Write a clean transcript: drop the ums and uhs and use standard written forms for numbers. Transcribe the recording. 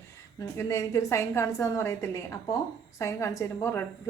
എന്ന് എനിക്കൊരു സൈൻ കാണിച്ചതെന്ന് പറയത്തില്ലേ? അപ്പോൾ സൈൻ കാണിച്ചു തരുമ്പോൾ റെഡ്.